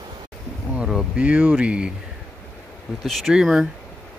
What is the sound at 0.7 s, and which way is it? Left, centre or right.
Speech, centre.